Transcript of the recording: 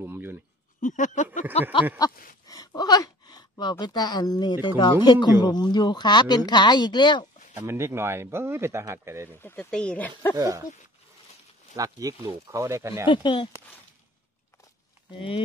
ลุมอยู่นี่ โอ้ย เว้าไปแต่อันนี้ แต่ดอกเห็ดขุมหลุมอยู่ ขาเป็นขาอีกแล้ว แต่มันเล็กน้อยนี่ เบ้ย เป็นตาฮักแต่ได้นี่ เป็นตาตีเลย เออ ลักยิกลูกเขาได้คะแนน เอ้